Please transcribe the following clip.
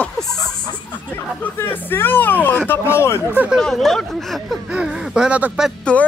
Nossa. O que aconteceu, tapa-olho? Você tá louco? O Renato tá com o pé torto.